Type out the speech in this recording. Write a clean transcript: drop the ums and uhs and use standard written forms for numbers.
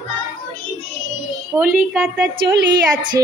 কলিকাতা চলিয়াছে।